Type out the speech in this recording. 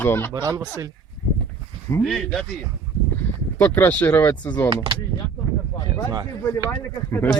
Баран Василь. Хто кращий гравець сезону? Не знаю. Не.